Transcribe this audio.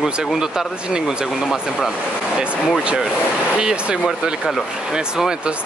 Ningún segundo tarde, sin ningún segundo más temprano. Es muy chévere. Y estoy muerto del calor. En estos momentos.